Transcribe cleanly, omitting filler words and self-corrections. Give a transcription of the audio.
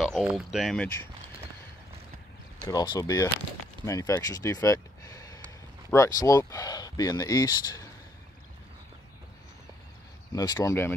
Old damage. Could also be a manufacturer's defect. Right slope being the east. No storm damage.